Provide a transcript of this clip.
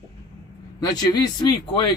Znači, vi svi koji